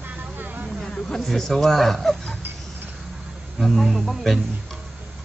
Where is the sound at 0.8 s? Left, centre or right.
Centre.